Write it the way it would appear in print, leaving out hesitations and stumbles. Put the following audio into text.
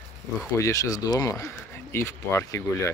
Выходишь из дома и в парке гуляешь.